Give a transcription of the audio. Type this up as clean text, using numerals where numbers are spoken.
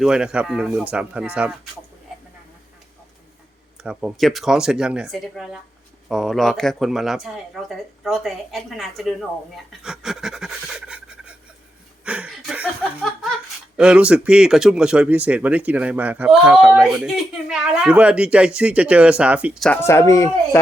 ด้วยนะครับ13,000 sub ขอบคุณแอดมานานนะคะขอบคุณค่ะ ครับผมเก็บของเสร็จยังเนี่ย เสร็จเรียบร้อยละ อ๋อรอแค่คนมารับ ใช่เราแต่แอดมนาจะเดินออกเนี่ย เออรู้สึกพี่กระชุ่มกระชวยพิเศษวันนี้กินอะไรมาครับ ข้าวกับอะไรวันนี้ โไม่เอาแล้ว หรือว่าดีใจที่จะเจอสามี